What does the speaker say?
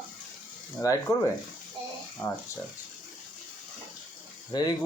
Right করবে? আচ্ছা আচ্ছা, ভেরি গুড।